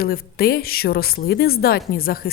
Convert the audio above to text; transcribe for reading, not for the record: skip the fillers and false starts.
В те, що рослини здатні захистити.